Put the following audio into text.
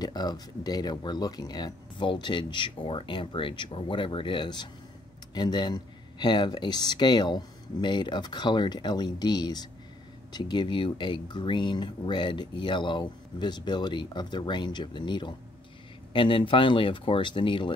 Of data we're looking at, voltage or amperage or whatever it is, and then have a scale made of colored LEDs to give you a green, red, yellow visibility of the range of the needle. And then finally, of course, the needle